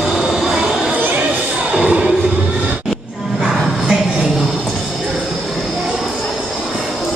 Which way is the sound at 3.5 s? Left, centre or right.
Centre.